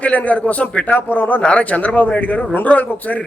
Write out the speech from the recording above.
కళ్యాణ్ గారి కోసం పిఠాపురంలో నారా చంద్రబాబు నాయుడు గారు 2 రోజులకు ఒకసారి.